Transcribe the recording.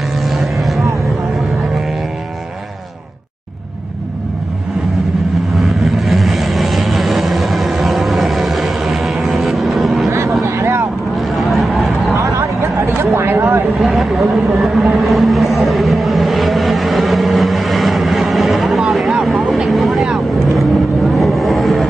Con nhà đấy không? Nó đi nhất là đi nhất hoài thôi. Bo này không? Bo đúng đẹp luôn đó không?